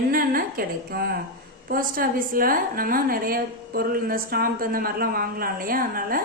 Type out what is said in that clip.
என்னென்ன கிடைக்கும்? போஸ்ட் ஆஃபீஸில் நம்ம நிறைய பொருள், இந்த ஸ்டாம்ப் இந்த மாதிரிலாம் வாங்கலாம் இல்லையா? அதனால்.